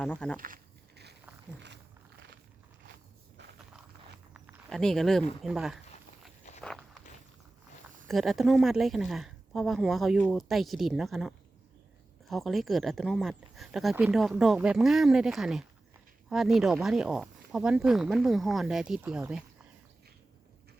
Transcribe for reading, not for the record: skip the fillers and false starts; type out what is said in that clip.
เนาะค่ะเนาะ อันนี้ก็เริ่มเห็นปะคะ เกิดอัตโนมัติเลยค่ะนะคะ เพราะว่าหัวเขาอยู่ใต้ขี้ดินเนาะค่ะเนาะ เขาก็เลยเกิดอัตโนมัติ แล้วก็เป็นดอกดอกแบบงามเลยเด้อค่ะเนี่ย เพราะว่านี่ดอกว่าได้ออก เพราะมันเพึ่งฮ้อนได้อาทิตย์เดียวไหม